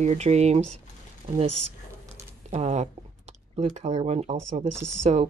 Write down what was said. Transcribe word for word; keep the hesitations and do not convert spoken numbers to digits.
Your dreams. And this uh, blue color one also. This is so